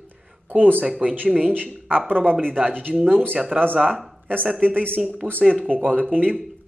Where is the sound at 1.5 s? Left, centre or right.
Right.